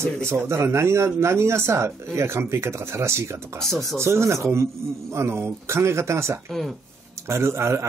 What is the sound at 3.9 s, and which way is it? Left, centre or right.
Speech, right.